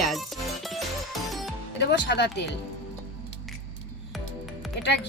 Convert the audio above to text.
পেঁয়াজ দেবো, সাদা তেল। এটা।